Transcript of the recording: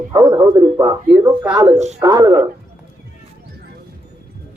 ಹೌದ್ ಹೌದ್ರಿಪ್ಪ. ಏನು ಕಾಲುಗಳು. ಕಾಲುಗಳು.